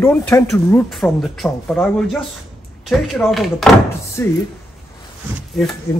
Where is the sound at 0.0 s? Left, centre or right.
Centre.